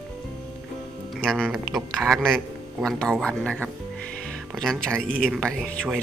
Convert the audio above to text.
ยังแบบตกค้างได้วันต่อวันนะครับ เพราะฉะนั้นใช้ EM ไปช่วย